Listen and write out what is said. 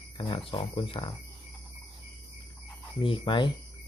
ขนาด2คูณ3มีอีกไหม